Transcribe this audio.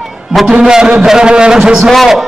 ముఖ్యంగా రేపు జరగబోయే ఎలక్షన్స్ లో.